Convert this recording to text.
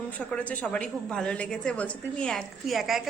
প্রশংসা করেছে, সবারই খুব ভালো লেগেছে। বলছে তুই একা একা।